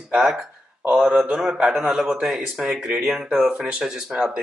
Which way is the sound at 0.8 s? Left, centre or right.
Centre.